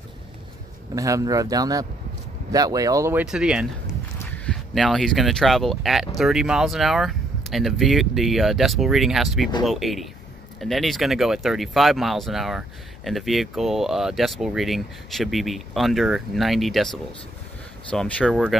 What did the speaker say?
I'm gonna have him drive down that way all the way to the end. Now he's gonna travel at 30 miles an hour, and the decibel reading has to be below 80. And then he's gonna go at 35 miles an hour, and the vehicle decibel reading should be under 90 decibels. So I'm sure we're gonna